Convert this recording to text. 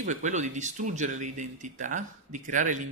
È quello di distruggere le identità, di creare